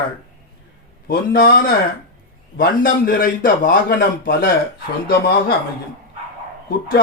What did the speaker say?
பொன்னான வண்ணம் நிறைந்த வாகனம் பல சொந்தமாக அமையும்.